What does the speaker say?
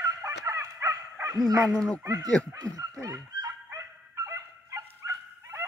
Mi mano no kuje.